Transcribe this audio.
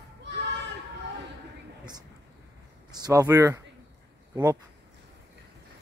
Het is 12 uur. Kom op.